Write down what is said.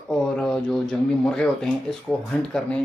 और जो जंगली मुर्गे होते हैं इसको हंट करने।